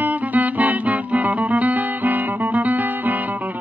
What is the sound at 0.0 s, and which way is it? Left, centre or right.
Music, right.